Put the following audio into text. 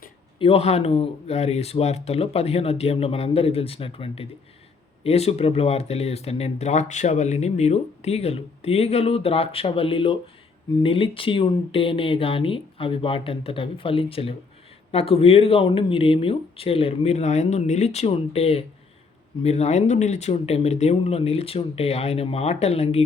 యోహాను గారి సువార్తలో 15వ అధ్యాయంలో మనందరికీ తెలిసినటువంటిది యేసు ప్రభుల వారు తెలియజేస్తారు, నేను ద్రాక్షవల్లిని, మీరు తీగలు. తీగలు ద్రాక్షవల్లిలో నిలిచి ఉంటేనే కానీ అవి వాటంతట అవి ఫలించలేవు. నాకు వేరుగా ఉండి మీరేమీ చేయలేరు. మీరు నా యందు నిలిచి ఉంటే, మీరు నా యందు నిలిచి ఉంటే, మీరు దేవునిలో నిలిచి ఉంటే, ఆయన మాటలను.